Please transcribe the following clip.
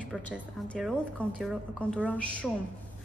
Proces anti-rrudhë, konturon shumë.